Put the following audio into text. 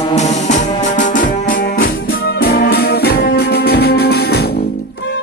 (no speech)